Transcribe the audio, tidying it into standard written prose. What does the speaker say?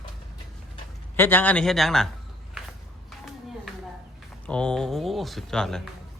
เฮ็ดหยังอันนี้เฮ็ดหยังน่ะ โอ้ สุดยอดเลย